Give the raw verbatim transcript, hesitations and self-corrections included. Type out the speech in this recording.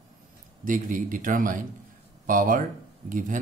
degree, determine power given.